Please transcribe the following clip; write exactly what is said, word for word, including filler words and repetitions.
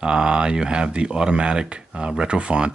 Uh, you have the automatic uh, retro font.